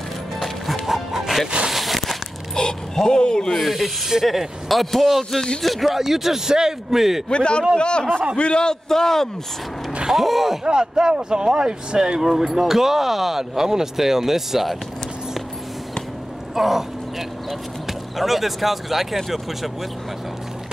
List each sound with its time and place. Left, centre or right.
0.8 s music: centre
1.7 s a sound: centre
2.5 s speech: left
3.5 s speech: centre
5.9 s speech: centre
7.2 s a man's voice: left
8.8 s a man's voice: centre
10.1 s speech: centre
10.6 s speech: right
12.2 s speech: centre
16.5 s speech: centre
18.1 s speech: centre